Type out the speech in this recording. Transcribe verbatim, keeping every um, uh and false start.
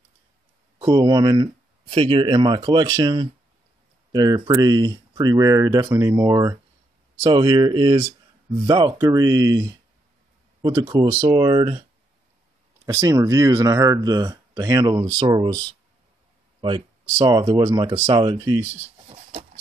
Cool woman figure in my collection. They're pretty, pretty rare. Definitely need more. So here is Valkyrie with the cool sword. I've seen reviews and I heard the, the handle of the sword was like soft. It wasn't like a solid piece.